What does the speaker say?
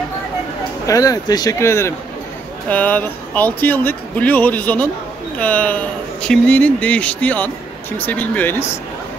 Öyle mi? Teşekkür ederim. 6 yıllık Blue Horizon'un kimliğinin değiştiği an. Kimse bilmiyor henüz.